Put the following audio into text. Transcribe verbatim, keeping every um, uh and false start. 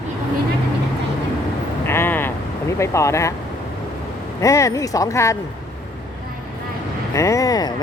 ตรงนี้น่าจะมีแต่ใจกัน อ่าตอนนี้ไปต่อนะฮะ แน่นี่อีกสองคัน อ่า